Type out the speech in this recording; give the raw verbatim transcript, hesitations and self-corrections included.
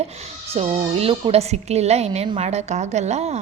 So ಇಲ್ಲೂ ಕೂಡ ಸಿಕ್ಕಲಿಲ್ಲ, ಇನ್ನೇನು ಮಾಡೋಕ್ಕಾಗಲ್ಲ.